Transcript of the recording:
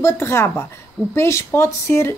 Beterraba. O peixe pode ser